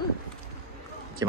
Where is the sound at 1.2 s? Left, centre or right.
Centre.